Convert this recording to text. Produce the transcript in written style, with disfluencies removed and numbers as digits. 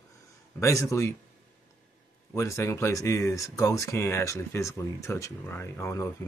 Basically, what is taking place is ghosts can actually physically touch you, right? I don't know if you